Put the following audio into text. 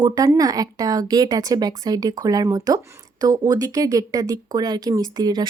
ওটার না একটা গেট আছে ব্যাক সাইডে খোলার মতো, তো ওদিকের গেটটা দিক করে আর কি মিস্ত্রিরা।